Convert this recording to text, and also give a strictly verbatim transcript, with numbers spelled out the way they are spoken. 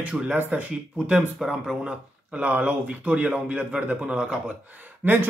Meciurile astea și putem spera împreună la, la o victorie, la un bilet verde până la capăt. Ne